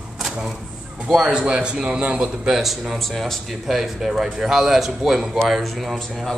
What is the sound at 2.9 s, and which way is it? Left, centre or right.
A man's voice, centre.